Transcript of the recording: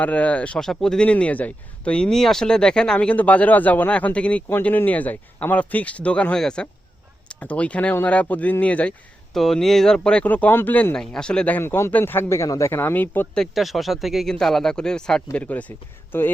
শশা প্রতিদিনই নিয়ে যায়। তো ইনি আসলে দেখেন, আমি কিন্তু বাজারেও আর যাবো না, এখন থেকে ইনি কন্টিনিউ নিয়ে যায়, আমার ফিক্সড দোকান হয়ে গেছে। তো ওইখানে ওনারা প্রতিদিন নিয়ে যায়। তো নিয়ে যাওয়ার পরে কোনো কমপ্লেন নাই। আসলে দেখেন কমপ্লেন থাকবে কেন, দেখেন আমি প্রত্যেকটা শশা থেকে কিন্তু আলাদা করে শার্ট বের করেছি। তো।